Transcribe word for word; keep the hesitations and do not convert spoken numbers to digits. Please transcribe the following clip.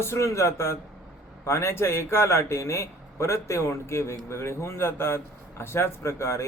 पसरून जातात. पाण्याच्या एका लाटेने परत ते ओंडके वेगवेगळे होऊन जातात. अशाच प्रकारे.